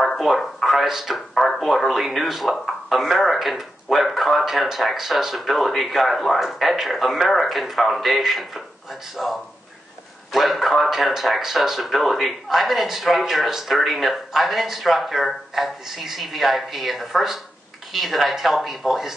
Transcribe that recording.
Christ, Quarterly Newsletter, American Web Content Accessibility Guideline, Enter American Foundation for Let's Web Content Accessibility. I'm an instructor. Pages 39. I'm an instructor at the CCVIP, and the first key that I tell people is